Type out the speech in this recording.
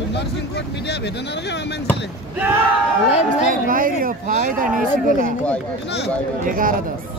नर्सिङकोट media भेटेन र क्या मान्छेले। बाहिर यो फाइदा निस्कोला 11-10।